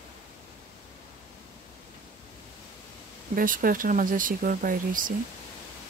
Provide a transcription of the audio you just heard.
বেশ কয়েকটার মাঝে শিকড় বাইর অইছে।